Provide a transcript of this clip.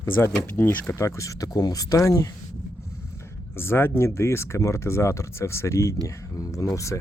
Задня підніжка також в такому стані. Задній диск, амортизатор, це все рідні, воно все.